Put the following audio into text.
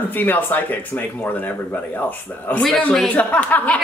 Female psychics make more than everybody else, though. We don't make.